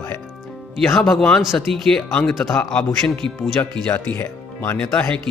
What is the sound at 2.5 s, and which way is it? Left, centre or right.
Speech, left.